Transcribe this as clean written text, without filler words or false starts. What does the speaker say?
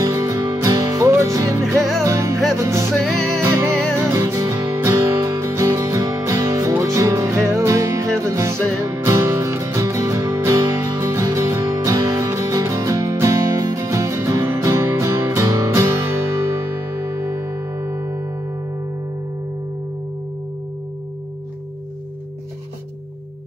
Forged in hell and heaven sent. Forged in hell and heaven sent.